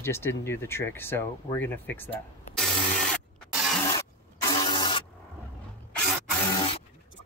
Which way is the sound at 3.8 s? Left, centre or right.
Centre.